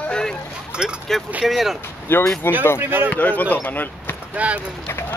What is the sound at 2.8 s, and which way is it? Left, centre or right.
Speech, right.